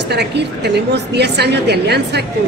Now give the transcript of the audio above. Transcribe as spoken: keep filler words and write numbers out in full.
Estar aquí, tenemos diez años de alianza con